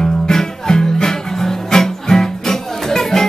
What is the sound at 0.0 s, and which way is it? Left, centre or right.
Music, left.